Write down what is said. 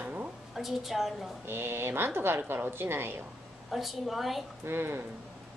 の？落ちちゃうの。マントがあるから落ちないよ。落ちない。うん。